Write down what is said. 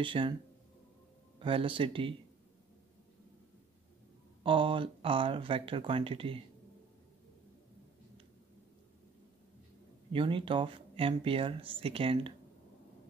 Velocity, all are vector quantity. Unit of ampere second.